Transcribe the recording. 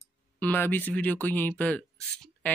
मैं अभी इस वीडियो को यहीं पर।